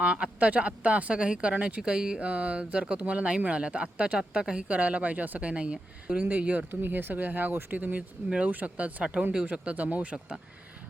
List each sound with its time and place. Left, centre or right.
0.0 s speech: right
4.7 s speech: right
6.7 s speech: right